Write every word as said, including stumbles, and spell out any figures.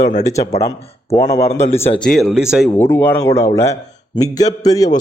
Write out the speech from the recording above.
நடித்த படம் போன வாரம் தான் ரிலீஸ் ஆச்சு. ரிலீஸ் ஆகி ஒரு வாரம் கூட ஆகல, மிகப்பெரிய.